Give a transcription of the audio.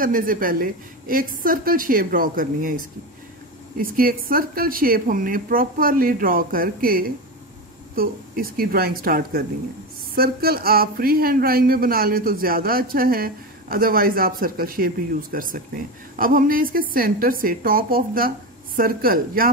करने से पहले एक circle shape draw करनी है। इसकी एक सर्कल शेप हमने प्रॉपरली ड्रॉ करके तो इसकी ड्राइंग स्टार्ट करनी है। सर्कल आप free hand drawing में बना लें तो ज्यादा अच्छा है, अदरवाइज आप सर्कल शेप भी यूज कर सकते हैं। अब हमने इसके सेंटर से top of the circle या।